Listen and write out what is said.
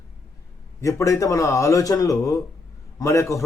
ఎప్పుడైతే మన ఆలోచనలు మన యొక్క